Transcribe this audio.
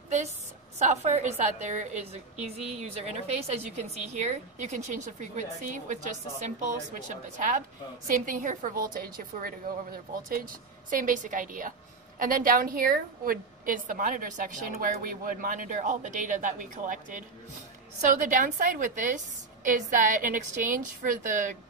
This software is that there is an easy user interface. As you can see here, you can change the frequency with just a simple switch of the tab. Same thing here for voltage, if we were to go over the voltage. Same basic idea. And then down here is the monitor section where we would monitor all the data that we collected. So the downside with this is that in exchange for the